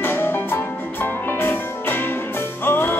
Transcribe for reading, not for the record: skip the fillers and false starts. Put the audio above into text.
Oh.